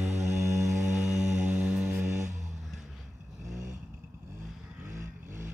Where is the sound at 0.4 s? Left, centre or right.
Right.